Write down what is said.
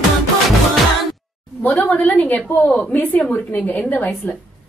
முதல்ல நீங்க எப்போ மீசைய முறுக்குனீங்க, எந்த வயசுல?